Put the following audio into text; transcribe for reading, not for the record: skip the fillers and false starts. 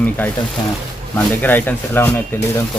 మీకు ఐటమ్స్, మన దగ్గర ఐటమ్స్ ఎలా ఉన్నాయో తెలియడం.